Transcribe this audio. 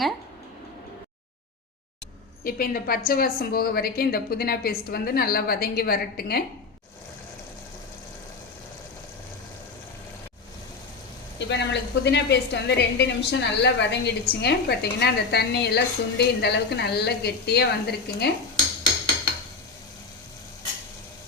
இப்போ இந்த பச்சை வாசம் போக வரைக்கும் இந்த புதினா பேஸ்ட் வந்து நல்லா வதங்கி வரட்டுங்க. இப்போ நம்மளுக்கு புதினா பேஸ்ட் வந்து 2 நிமிஷம் நல்லா வதங்கிடுச்சுங்க. பார்த்தீங்கன்னா அந்த தண்ணியெல்லாம் சுண்டி இந்த அளவுக்கு நல்லா கெட்டியாக வந்திருக்குங்க.